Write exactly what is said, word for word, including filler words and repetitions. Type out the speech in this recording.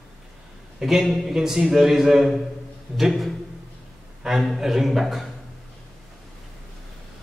Again, you can see there is a dip and a ring back.